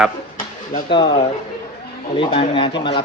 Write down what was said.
แล้วก็ ปริมาณงานที่มารับ